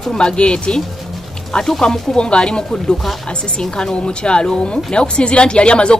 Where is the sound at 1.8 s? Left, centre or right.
Centre.